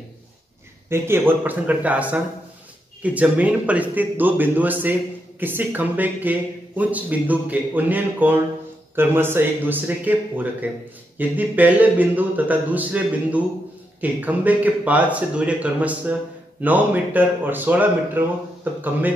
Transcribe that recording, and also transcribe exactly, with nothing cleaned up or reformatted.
देखिए एक और प्रश्न करते हैं आसान कि जमीन पर स्थित दो बिंदुओं से किसी खंभे के उच्च बिंदु के उन्नयन कोण क्रमशः एक दूसरे के पूरक है। यदि पहले बिंदु तथा दूसरे बिंदु के खंभे के पास से दूरी क्रमशः नौ मीटर और सोलह मीटर हो तब खंभे।